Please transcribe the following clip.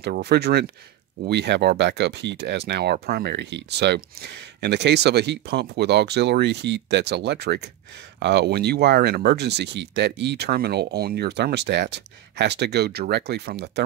The refrigerant, we have our backup heat as now our primary heat. So in the case of a heat pump with auxiliary heat that's electric, when you wire in emergency heat, that E terminal on your thermostat has to go directly from the